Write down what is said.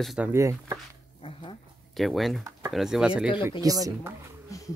Eso también. Ajá. Qué bueno, pero sí va a salir riquísimo.